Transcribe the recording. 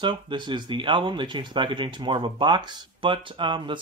So this is the album. They changed the packaging to more of a box, but that's